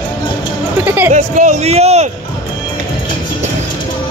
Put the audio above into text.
Let's go, Leon!